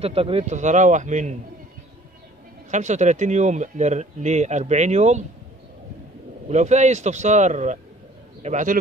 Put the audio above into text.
التجريد تتراوح من 35 يوم ل 40 يوم. ولو في أي استفسار ابعتوا لي.